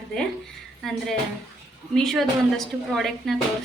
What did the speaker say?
ಅಂದರೆ ಮೀಶೋದು ಒಂದಷ್ಟು ಪ್ರಾಡಕ್ಟ್ನ.